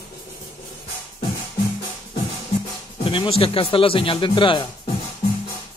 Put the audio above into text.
Tenemos que acá está la señal de entrada.